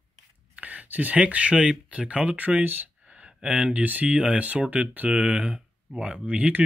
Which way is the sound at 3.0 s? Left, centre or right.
Right.